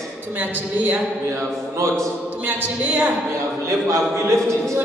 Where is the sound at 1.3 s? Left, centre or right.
Right.